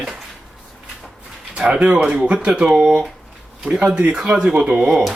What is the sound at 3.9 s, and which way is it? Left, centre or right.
Speech, right.